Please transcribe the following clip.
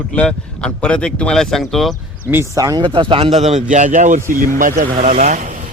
सुटलं. आणि परत एक तुम्हाला सांगतो, मी सांगत असतो अंदाजामध्ये, ज्या ज्या वर्षी लिंबाच्या झाडाला.